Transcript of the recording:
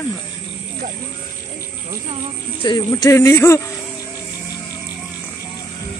Enggak. Cek medeni yo.